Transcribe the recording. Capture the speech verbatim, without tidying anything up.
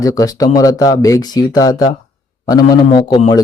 જે કસ્ટમર હતા, બેગ સીવતા હતા અને મને મોકો મળ્યો.